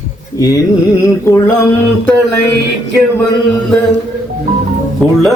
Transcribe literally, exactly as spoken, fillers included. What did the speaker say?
என் குளம் தழைக்க வந்த குல.